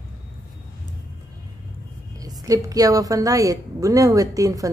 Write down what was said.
Slip किया हुआ फंदा, ये बुने हुए 3 फंदे।